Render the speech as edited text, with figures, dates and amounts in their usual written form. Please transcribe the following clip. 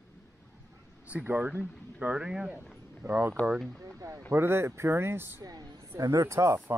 Is he guarding? Guarding it? Yes. They're all guarding? They're guarding. What are they? Pyrenees? Pyrenees. So and they're tough,